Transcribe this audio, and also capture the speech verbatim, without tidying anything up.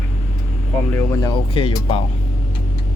ความเร็วมันยังโอเคอยู่เปล่า